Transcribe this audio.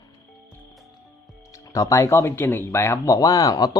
ต่อไปก็เป็นเกรด1อีกใบครับ บอกว่า auto.